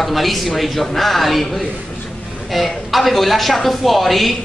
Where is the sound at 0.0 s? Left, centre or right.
Centre.